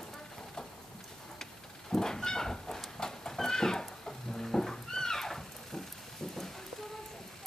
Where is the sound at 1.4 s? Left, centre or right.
Centre.